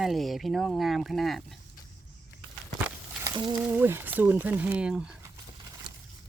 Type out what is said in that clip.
เหล่พี่น้องงามขนาด โอ้ย ซูนเพิ่นแฮง